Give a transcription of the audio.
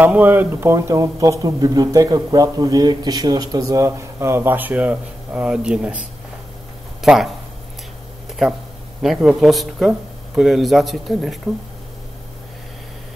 Само е допълнително просто библиотека, която ви е кешираща за вашия DNS. Това е. Така. Някакви въпроси тук по реализациите? Нещо?